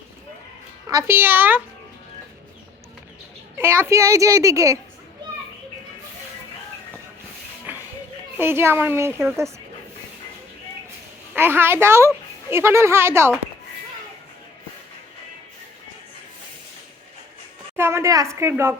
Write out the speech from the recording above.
আফিয়া, এই আফিয়া, এই যে এইদিকে, এই যে আমার মেয়ে খেলতেছে। এই হাই দাও ইরফানুল, হাই দাও। তো আমাদের আজকের ব্লগ।